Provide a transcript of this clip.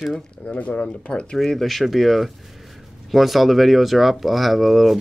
2, and then I'll go down to part 3. There should be a, once all the videos are up, I'll have a little